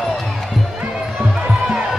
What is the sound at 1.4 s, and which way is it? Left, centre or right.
Music, centre.